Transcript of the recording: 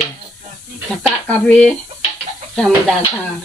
Saka kami sa Mundasa.